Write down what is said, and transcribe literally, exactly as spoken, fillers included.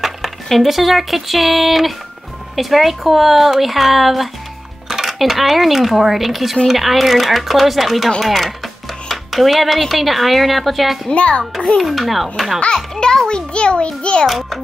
And this is our kitchen. It's very cool. We have an ironing board in case we need to iron our clothes that we don't wear. Do we have anything to iron, Applejack? No. No, we don't. Uh, no, we do, we do.